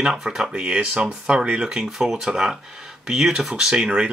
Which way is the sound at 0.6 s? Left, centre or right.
Right.